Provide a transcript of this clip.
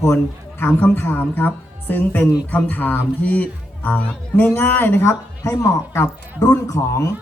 คนถามคำถามครับ ซึ่งเป็นคำถามที่ ง่ายๆนะครับ ให้เหมาะกับรุ่นของ